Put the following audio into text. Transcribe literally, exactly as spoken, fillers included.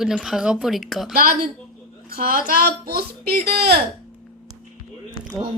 그냥 박아버릴까? 나는 가자, force field. 어?